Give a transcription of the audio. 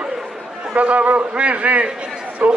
Που καταβροχθίζει το